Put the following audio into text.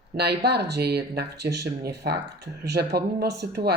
Najbardziej jednak cieszy mnie fakt, że pomimo sytuacji